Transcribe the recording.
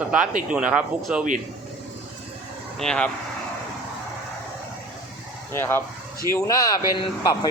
สตาร์ทติดอยู่นะครับ book service เนี่ยครับ เนี่ยครับ ชิวหน้าเป็นปรับไฟ